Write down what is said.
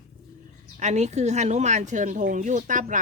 อันนี้คือหนุมานเชิญธงยู่ตับ